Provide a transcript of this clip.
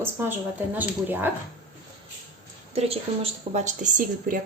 Посмажувати наш буряк. До речі, як ви можете побачити, сік з буряка.